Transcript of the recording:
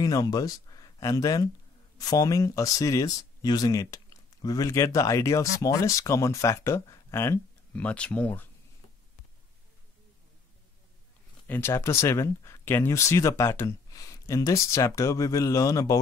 Numbers and then forming a series using it. We will get the idea of smallest common factor and much more. In chapter 7, can you see the pattern? In this chapter, we will learn about